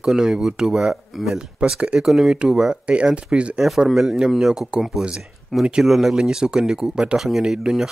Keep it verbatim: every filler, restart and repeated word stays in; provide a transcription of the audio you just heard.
Économie bu Touba mel, parce que économie Touba ay entreprise informelle ñoom ñoo ko composé. Mu ni ci loolu nag la ñuy sukkandiku ba tax ñu ne duñu.